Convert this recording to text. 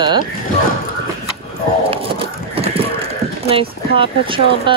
Nice Paw Patrol.